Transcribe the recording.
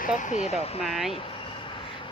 ก็คือดอกไม้